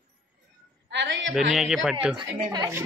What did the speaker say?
दुनिया की फट्टू।